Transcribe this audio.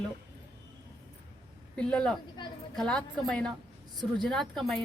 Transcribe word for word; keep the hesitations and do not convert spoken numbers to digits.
పిల్లల కళాత్మకమైన, సృజనాత్మకమైన.